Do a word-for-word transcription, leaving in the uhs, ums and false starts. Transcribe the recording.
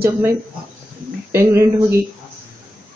जब मैं प्रेग्नेंट हो गई।